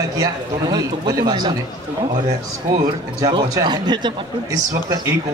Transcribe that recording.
किया दोनों ही बल्लेबाजों ने और स्कोर जा पहुंचा है इस वक्त एक।